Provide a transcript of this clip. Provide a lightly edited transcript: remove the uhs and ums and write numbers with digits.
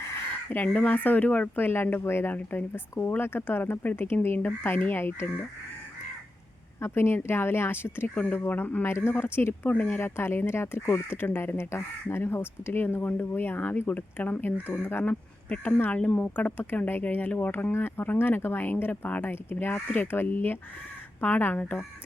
2 മാസം ഒരു കുഴപ്പമില്ലാണ്ട് പോയതാണ് കേട്ടോ. ഇനിയിപ്പോൾ സ്കൂളൊക്കെ തുറന്നപ്പോഴത്തേക്കും വീണ്ടും പനിയായിട്ടുണ്ട്. അപ്പോൾ ഇനി രാവിലെ ആശുപത്രി കൊണ്ടുപോകണം. മരുന്ന് കുറച്ച് ഇരിപ്പുണ്ട്, ഞാൻ തലേന്ന് രാത്രി കൊടുത്തിട്ടുണ്ടായിരുന്നു കേട്ടോ. എന്നാലും ഹോസ്പിറ്റലിൽ ഒന്ന് കൊണ്ടുപോയി ആവി കൊടുക്കണം എന്ന് തോന്നുന്നു. കാരണം പെട്ടെന്ന് ആളിന് മൂക്കടപ്പൊക്കെ ഉണ്ടായി കഴിഞ്ഞാൽ ഉറങ്ങാനൊക്കെ ഭയങ്കര പാടായിരിക്കും. രാത്രിയൊക്കെ വലിയ പാടാണ് കേട്ടോ.